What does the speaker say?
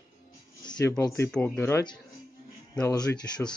Все болты поубирать, наложить еще.